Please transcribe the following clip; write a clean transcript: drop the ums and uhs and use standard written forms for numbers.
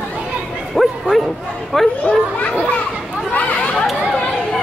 Ой, ой, ой, ой.